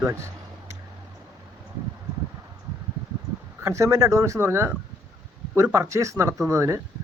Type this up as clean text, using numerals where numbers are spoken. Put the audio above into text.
Advance. Consignment advance എന്ന് പറഞ്ഞാൽ ഒരു പർച്ചേസ് നടത്തുന്നതിന്.